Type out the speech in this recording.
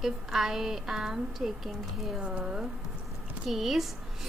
If I am taking here keys,